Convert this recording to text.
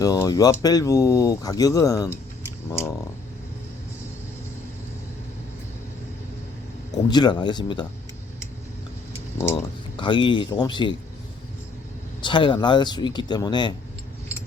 유압 밸브 가격은 뭐 공지를 안 하겠습니다. 뭐 가격이 조금씩 차이가 날 수 있기 때문에.